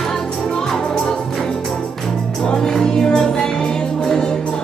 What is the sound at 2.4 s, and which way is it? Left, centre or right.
Music, centre.